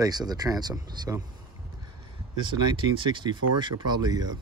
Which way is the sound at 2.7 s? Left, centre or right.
Centre.